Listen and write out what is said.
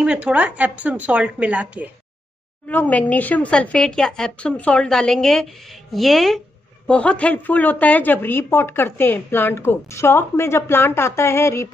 में थोड़ा Epsom salt मिला के हम लोग मैग्नीशियम सल्फेट या एप्सम सॉल्ट डालेंगे। ये बहुत हेल्पफुल होता है जब रीपॉट करते हैं प्लांट को। शॉक में जब प्लांट आता है।